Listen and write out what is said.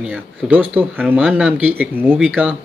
तो दोस्तों, हनुमान नाम की एक मूवी का